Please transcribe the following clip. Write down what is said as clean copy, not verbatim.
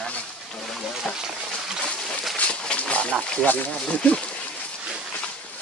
Panas tuan kan.